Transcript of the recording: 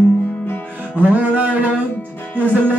All I want is a